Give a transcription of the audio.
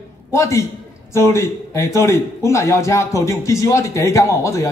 我伫昨日，阮来邀请科长，其实我伫第一工哦，我就邀。